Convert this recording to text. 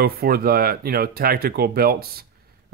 For the, you know, tactical belts.